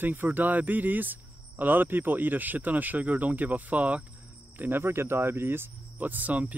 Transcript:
Thing for diabetes, a lot of people eat a shit ton of sugar, don't give a fuck. They never get diabetes, but some